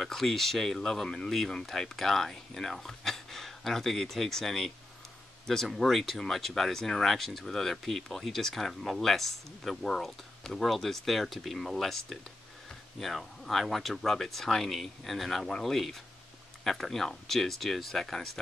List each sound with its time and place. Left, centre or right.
0.0 s speech: centre